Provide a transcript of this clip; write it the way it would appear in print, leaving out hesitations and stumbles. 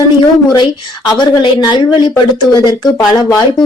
எத்தனையோ முறை அவர்களை நல்வழிப்படுத்துவதற்கு பல வாய்ப்பு.